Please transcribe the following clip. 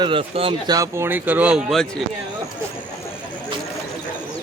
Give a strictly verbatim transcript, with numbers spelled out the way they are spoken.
રસ્તામાં ચા પોણી કરવા ઊભા છે.